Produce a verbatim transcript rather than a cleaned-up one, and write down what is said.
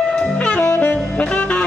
(no speech)